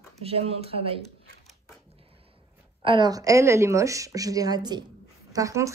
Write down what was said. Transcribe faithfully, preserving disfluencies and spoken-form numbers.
J'aime mon travail. Alors, elle, elle est moche. Je l'ai ratée. Par contre,